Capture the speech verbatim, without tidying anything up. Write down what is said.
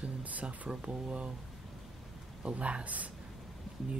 An insufferable woe. Alas!